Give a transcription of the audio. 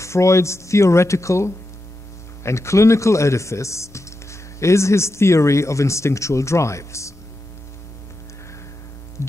Freud's theoretical and clinical edifice is his theory of instinctual drives.